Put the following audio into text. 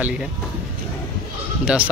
खाली है। 10।